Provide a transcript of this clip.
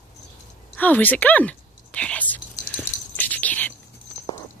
Oh, where's it gone? There it is. Did you get it?